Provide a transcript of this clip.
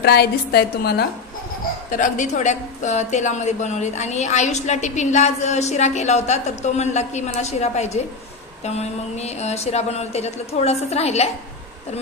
Dry दिसत आहे तुम्हाला. तर अगदी थोड्या तेलामध्ये बनवलेत. आणि आयुषला टिफिनला आज शिरा केला होता, तर तो म्हणला की मला शिरा पाहिजे, त्यामुळे मग मी शिरा बनवला, त्याच्यातलं थोडासाच राहिलाय. तर.